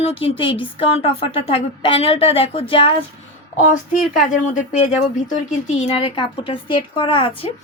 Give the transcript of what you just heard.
কিন্তু এই ডিসকাউন্ট অফারটা থাকবে। প্যানেলটা দেখো, জাস্ট অস্থির কাজের মধ্যে পেয়ে যাব। ভিতর কিন্তু ইনারের কাপড়টা সেট করা আছে।